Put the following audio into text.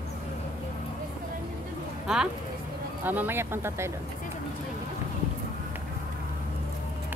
Ha? Ah, mamaya punta tayo doon.